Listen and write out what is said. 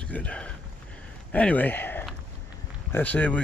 Good. Anyway, let's see if we